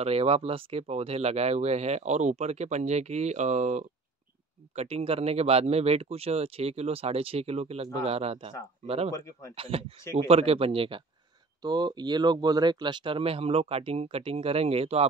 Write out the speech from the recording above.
रेवा plus के पौधे लगाए हुए हैं और ऊपर के पंजे की कटिंग करने के बाद में वेट कुछ 6 किलो 6.5 किलो के लगभग आ रहा था, बराबर? ऊपर के पंजे का। तो ये लोग बोल रहे क्लस्टर में हम लोग कटिंग करेंगे तो।